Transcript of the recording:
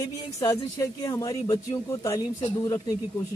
ये भी एक साजिश है कि हमारी बच्चियों को तालीम से दूर रखने की कोशिश।